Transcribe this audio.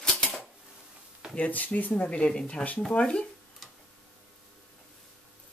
Jetzt schließen wir wieder den Taschenbeutel.